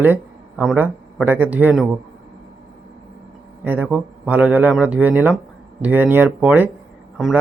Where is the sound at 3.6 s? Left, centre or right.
Centre.